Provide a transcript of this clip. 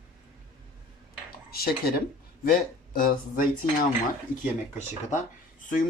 Şekerim ve zeytinyağım var. 2 yemek kaşığı kadar. Suyumu